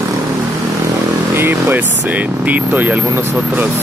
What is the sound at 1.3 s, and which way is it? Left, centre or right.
Speech, right.